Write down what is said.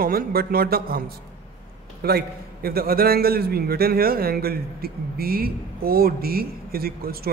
Common, but not the arms, right? If the other angle is being written here, angle BOD is equals to